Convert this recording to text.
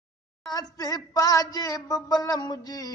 से पाजेब बलम जी।